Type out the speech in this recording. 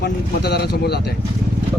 आपण मतदारांसमोर जात आहे.